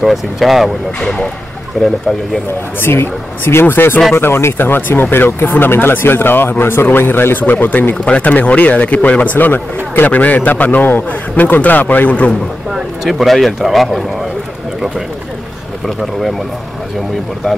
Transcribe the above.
Toda esa hinchada, bueno, esperemos ver el estadio lleno. Si bien ustedes son los protagonistas, Máximo, pero qué fundamental ha sido el trabajo del profesor Rubén Israel y su cuerpo técnico para esta mejoría del equipo del Barcelona, que en la primera etapa no encontraba por ahí un rumbo. Sí, por ahí el trabajo, ¿no?, del profe Rubén, bueno, ha sido muy importante.